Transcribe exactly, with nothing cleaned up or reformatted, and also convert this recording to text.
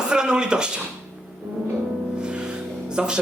Zasraną litością. Zawsze.